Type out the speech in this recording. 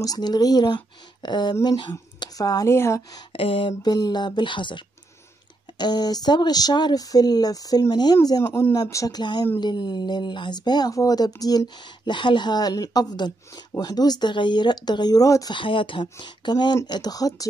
للغيرة منها، فعليها بالحذر. صبغ الشعر في المنام زي ما قلنا بشكل عام للعزباء فهو تبديل لحالها للأفضل وحدوث تغيرات في حياتها، كمان تخطي.